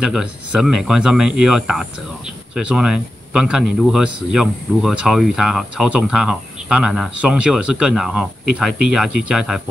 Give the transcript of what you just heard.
那个审美观上面又要打折哦。所以说呢，端看你如何使用，如何超越它哈，操纵它哈。当然了，双修也是更好哈，一台 DRG 加一台。